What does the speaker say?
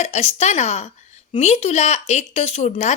असताना मी तुला एकटं सोडणार.